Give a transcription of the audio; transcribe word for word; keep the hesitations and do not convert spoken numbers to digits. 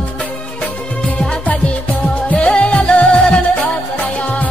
Akadi kore.